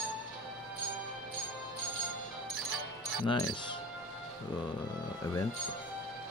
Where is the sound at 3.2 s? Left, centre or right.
Centre.